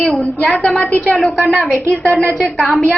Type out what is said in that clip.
येऊन या जमातीच्या लोकांना वेठीस धरण्याचे काम या.